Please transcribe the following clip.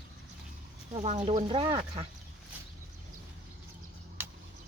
ระวังโดนรากค่ะ